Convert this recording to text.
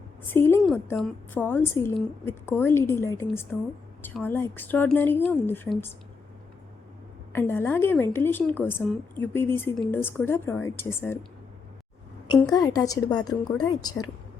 Ceiling మొత్తం fall ceiling with LED లైటింగ్స్తో చాలా ఎక్స్ట్రాడినరీగా ఉంది ఫ్రెండ్స్. అండ్ అలాగే వెంటిలేషన్ కోసం యూపీవీసీ విండోస్ కూడా ప్రొవైడ్ చేశారు. ఇంకా అటాచ్డ్ బాత్రూమ్ కూడా ఇచ్చారు.